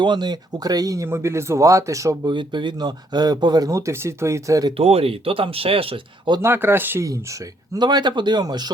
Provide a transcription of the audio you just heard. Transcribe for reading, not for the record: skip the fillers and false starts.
Україні мобілізувати, щоб відповідно повернути всі твої території, то там ще щось. Одна краще іншої. Ну давайте подивимось, що.